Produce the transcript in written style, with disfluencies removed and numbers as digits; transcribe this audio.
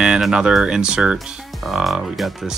And another insert. We got this.